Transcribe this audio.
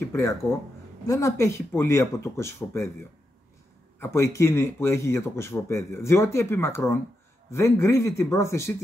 Κυπριακό δεν απέχει πολύ από το Κοσσυφοπέδιο, από εκείνη που έχει για το Κοσσυφοπέδιο, διότι επί μακρόν δεν κρύβει την πρόθεσή.